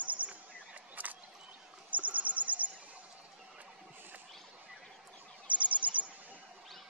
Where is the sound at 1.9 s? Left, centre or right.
Right.